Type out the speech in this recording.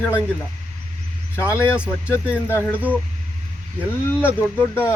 ಹೇಳಂಗಿಲ್ಲ. ಶಾಲೆಯ ಸ್ವಚ್ಛತೆಯಿಂದ ಹಿಡಿದು ಎಲ್ಲ ದೊಡ್ಡ ದೊಡ್ಡ.